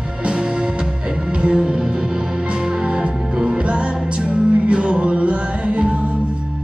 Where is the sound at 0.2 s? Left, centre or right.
Right.